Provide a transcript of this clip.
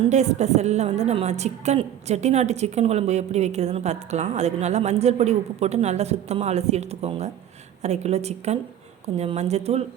Sunday ஸ்பெஷலில் வந்து நம்ம chicken செட்டிநாட்டு chicken குழம்பு எப்படி வைக்கிறதுன்னு பார்த்துக்கலாம். அதுக்கு நல்லா மஞ்சள் பொடி உப்பு போட்டு நல்லா சுத்தமாக அலசி எடுத்துக்கோங்க. 1/2 கிலோ சிக்கன், கொஞ்சம் மஞ்சத்தூள்.